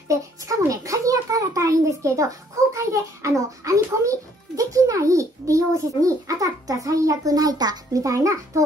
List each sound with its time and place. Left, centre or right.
0.1 s a child's voice: right
8.0 s a child's voice: right